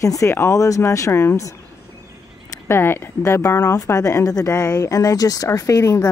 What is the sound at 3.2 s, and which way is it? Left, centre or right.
Speech, left.